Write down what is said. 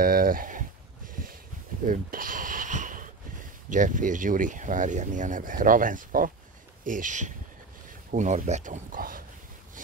Jeff és Gyuri, várja, mi a neve, Ravenska és Hunor Betonka.